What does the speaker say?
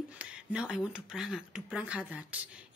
Now I want to prank her that.